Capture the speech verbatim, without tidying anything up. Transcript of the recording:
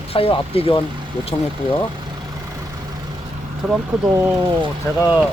타이어 앞뒤 교환 요청했고요. 트렁크도 제가.